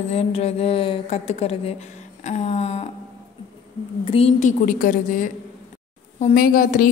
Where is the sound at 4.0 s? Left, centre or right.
Left.